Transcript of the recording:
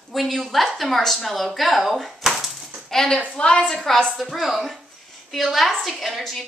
When you let the marshmallow go and it flies across the room, the elastic energy